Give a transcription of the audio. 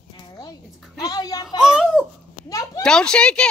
All right. It's good. Oh, you're on fire. Oh! No, don't shake it.